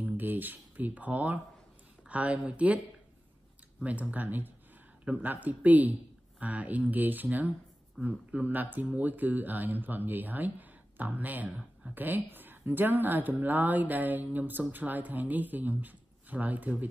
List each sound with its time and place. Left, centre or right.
0.0 s a woman's voice: right
3.8 s a woman's voice: right